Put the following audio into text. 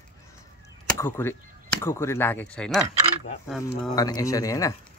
खुकुरी खुकुरी लागेको छैन। अनि यसरी होइन।